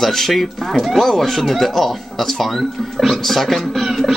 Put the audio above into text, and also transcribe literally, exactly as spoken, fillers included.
That sheep. Whoa, I shouldn't have did- oh, that's fine. Wait a second.